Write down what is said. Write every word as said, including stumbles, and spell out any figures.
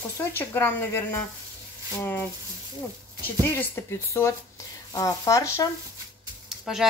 Кусочек грамм, наверное, четыреста-пятьсот фарша. Пожарим.